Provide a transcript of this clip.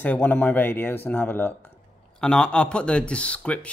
To one of my radios and have a look. And I'll put the description.